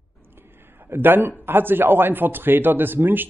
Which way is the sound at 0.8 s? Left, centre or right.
Right.